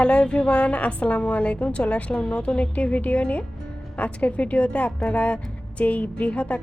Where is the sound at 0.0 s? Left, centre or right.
Left.